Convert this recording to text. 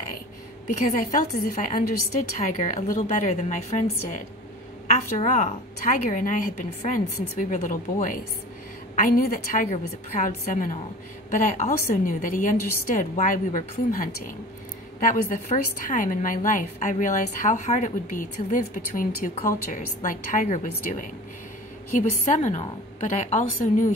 Because I felt as if I understood Tiger a little better than my friends did. After all, Tiger and I had been friends since we were little boys. I knew that Tiger was a proud Seminole, but I also knew that he understood why we were plume hunting. That was the first time in my life I realized how hard it would be to live between two cultures like Tiger was doing. He was Seminole, but I also knew